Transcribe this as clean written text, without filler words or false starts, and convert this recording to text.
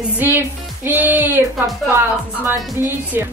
Зефир попался, смотрите.